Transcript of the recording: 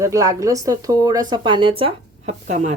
जर लागलंच तर थोडासा पाण्याचा हपका मार.